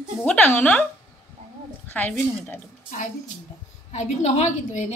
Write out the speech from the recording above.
বহুত ডাঙৰ ন? হাইব্ৰিড অমিতা এইটো। হাইব্ৰিড অমিতা, হাইব্ৰিড নহয় কিন্তু এনে।